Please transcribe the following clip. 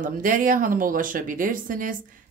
Derya Hanım'a ulaşabilirsiniz.